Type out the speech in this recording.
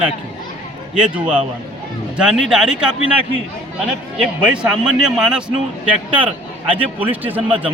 નાખ્યું એ જોવા આવવાનું. ઝાડની ડાળી કાપી નાખી અને એક ભાઈ સામાન્ય માણસનું ટ્રેક્ટર આજે પોલીસ સ્ટેશનમાં જમા.